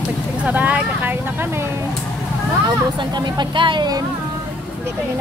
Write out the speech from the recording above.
Pagdating sa bahay, kakain na kami. Naubusan kami pagkain. Hindi kami.